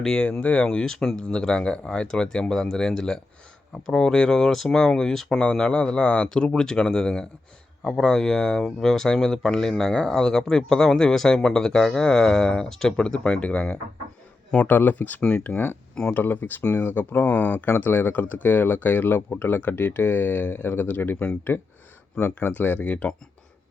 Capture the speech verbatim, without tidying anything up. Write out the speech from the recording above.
வந்து அவங்க யூஸ் பண்ணிட்டு இருந்துக்கிறாங்க ஆயிரத்தி தொள்ளாயிரத்தி எண்பது அந்த ரேஞ்சில். அப்புறம் ஒரு இருபது வருஷமாக அவங்க யூஸ் பண்ணாதனால அதெல்லாம் துருப்பிடிச்சி கிடந்ததுங்க. அப்புறம் விவசாயம் எதுவும் பண்ணலைன்னாங்க. அதுக்கப்புறம் இப்போ தான் வந்து விவசாயம் பண்ணுறதுக்காக ஸ்டெப் எடுத்து பண்ணிகிட்டு இருக்கிறாங்க. மோட்டாரில் ஃபிக்ஸ் பண்ணிட்டுங்க. மோட்டாரில் ஃபிக்ஸ் பண்ணதுக்கப்புறம் கிணத்துல இறக்கிறதுக்கு எல்லாம் கயிறுலாம் போட்டு எல்லாம் கட்டிட்டு இறக்கிறதுக்கு ரெடி பண்ணிவிட்டு அப்புறம் கிணத்துல இறக்கிட்டோம்.